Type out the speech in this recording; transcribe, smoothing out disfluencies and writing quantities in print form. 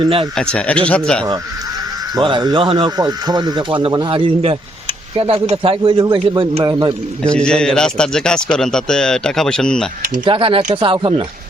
না। আচ্ছা, 107টা। বড় যখন খবর দিতে কর নেবো না আর ইন্দা কেদা কুদা থাই কই যে হুগাইছে। আচ্ছা, যে রাস্তার যে কাজ করেন তাতে টাকা পয়সা নেন না? টাকা না, একটা চাও খাম না।